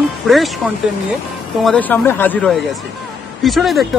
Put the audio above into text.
Fresh content নিয়ে তোমাদের সামনে হাজির হয়ে গেছি। পিছনে দেখতে